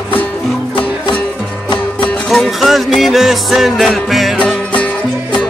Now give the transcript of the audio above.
Con jazmines en el pelo.